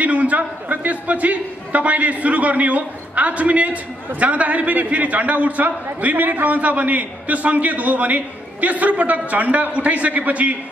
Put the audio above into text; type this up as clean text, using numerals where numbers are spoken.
दिनुहुन्छ र त्यसपछि तपाईले सुरु गर्ने हो। 8 मिनेट जाँदाखेरि पनि फेरि झन्डा उठ्छ, 2 मिनेट रहन्छ भने त्यो संकेत हो भने तेस्रो पटक झन्डा उठाइसकेपछि।